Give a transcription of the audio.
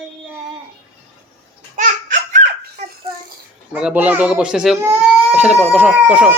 তোমাকে বললাম তোমাকে বসতেছে, একসাথে পড়ো, বসো বসো।